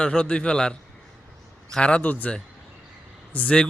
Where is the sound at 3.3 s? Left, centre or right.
Left.